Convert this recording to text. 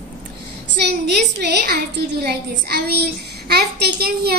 So in this way I have to do like this. I have taken here.